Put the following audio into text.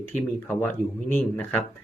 ที่มีภาวะอยู่ไม่นิ่งนะครับ